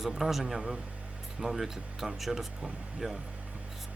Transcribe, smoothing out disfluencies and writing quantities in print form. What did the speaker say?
Зображення ви встановлюєте там через кому. Я.